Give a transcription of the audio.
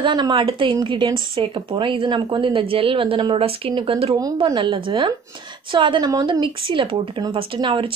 தான் நம்ம அடுத்த இன்க்ரீடியன்ட்ஸ் சேர்க்க போகிறோம். இது நமக்கு வந்து இந்த ஜெல் வந்து நம்மளோட ஸ்கின்னுக்கு வந்து ரொம்ப நல்லது. ஸோ அதை நம்ம வந்து மிக்சியில் போட்டுக்கணும். ஃபஸ்ட்டு நான் ஒரு